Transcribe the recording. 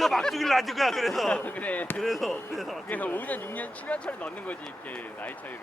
막죽이를 놔준 거야. 그래서. 그래. 그래서 그래서 5년, 6년, 7년 차를 넣는 거지, 이렇게 나이 차이로.